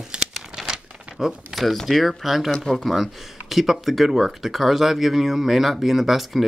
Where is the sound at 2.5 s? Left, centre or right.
Centre.